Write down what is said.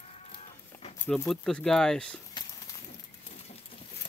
Belum putus guys.